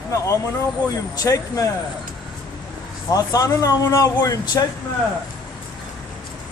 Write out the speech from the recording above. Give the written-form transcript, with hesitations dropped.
Amına koyayım, çekme. Hasan'ın amına koyayım, çekme.